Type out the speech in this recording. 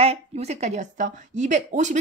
요 색깔이었어. 251.